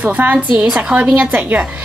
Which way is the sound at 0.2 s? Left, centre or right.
Right.